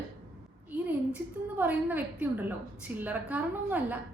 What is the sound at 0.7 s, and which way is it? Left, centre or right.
A woman's voice, centre.